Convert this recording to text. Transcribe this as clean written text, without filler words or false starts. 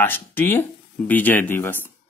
राष्ट्रीय विजय दिवस।